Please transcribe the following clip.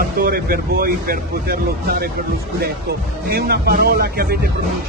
Fattore per voi per poter lottare per lo scudetto. È una parola che avete pronunciato.